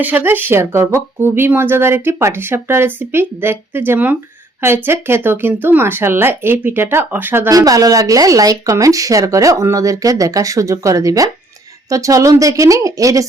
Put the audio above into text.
সাথে শেয়ার করব খুবই মজাদার একটি পাটিসাপটা রেসিপি। দেখতে যেমন হয়েছে খেতেও কিন্তু মাশাআল্লাহ এই পিঠাটা অসাধারণ। ভালো লাগলে like, comment, share করে অন্যদেরকে দেখার সুযোগ করে দিবেন। তো চলুন দেখে নিই এই।